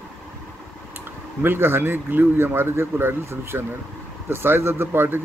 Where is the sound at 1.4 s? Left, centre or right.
Right.